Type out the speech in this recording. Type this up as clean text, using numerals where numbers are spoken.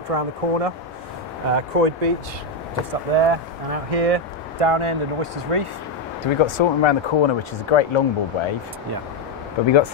Around the corner, Croyde Beach, just up there, and out here, down end and Oysters Reef. So we've got Saunton round the corner, which is a great longboard wave. Yeah. But we got